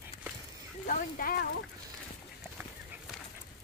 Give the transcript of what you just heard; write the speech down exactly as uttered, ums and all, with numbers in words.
Going down.